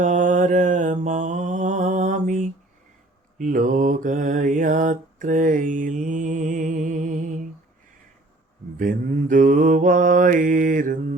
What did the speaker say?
അന്ധകാരമാമി ലോകയാത്രയിൽ ബന്ധുവായിരുന്നു.